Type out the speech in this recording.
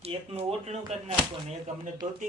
એકનું ઓટણું કરી નાખો ને એક અમને ધોતી.